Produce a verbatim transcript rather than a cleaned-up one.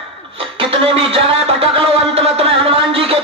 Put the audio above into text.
कितने भी जगह भटक लो, अंत में तुम्हें हनुमान जी के।